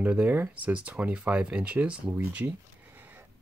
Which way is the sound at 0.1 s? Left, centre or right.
Right.